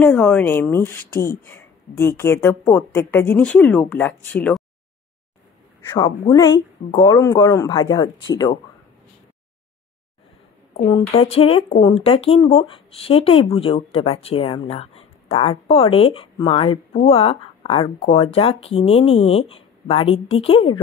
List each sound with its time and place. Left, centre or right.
0.0 s speech: centre
5.9 s speech: centre
10.9 s speech: centre